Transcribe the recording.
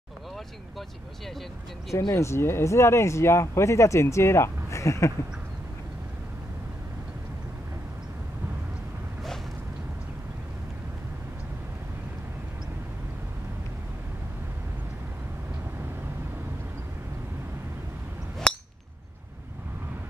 我现在先先练习，也是要练习啊，回去再剪接啦。